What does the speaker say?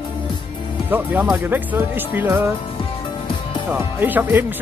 So, wir haben mal gewechselt. Ich spiele. Ja, ich habe eben schon.